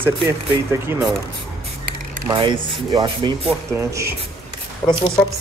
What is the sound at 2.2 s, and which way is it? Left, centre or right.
Speech, centre.